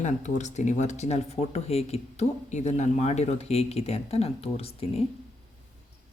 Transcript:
ನಾನು ತೋರಿಸ್ತೀನಿ original photo ಹೇಗಿತ್ತು, ಇದು ನಾನು ಮಾಡಿರೋದು ಹೇಗಿದೆ ಅಂತ ನಾನು ತೋರಿಸ್ತೀನಿ.